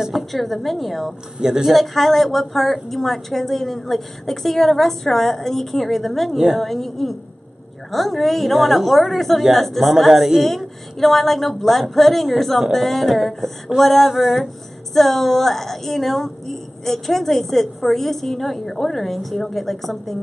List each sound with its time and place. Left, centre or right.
0.0 s a woman's voice: centre
1.4 s speech: centre
1.7 s a woman's voice: centre
15.0 s a woman's voice: centre